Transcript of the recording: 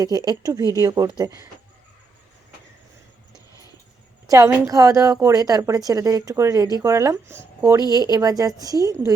দেখে একটু ভিডিও করতে। চাউমিন খাওয়া দাওয়া করে তারপরে ছেলেদের একটু করে রেডি করালাম, করিয়ে এবার যাচ্ছি দুই।